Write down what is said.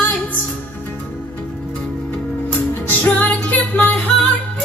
I try to keep my heart.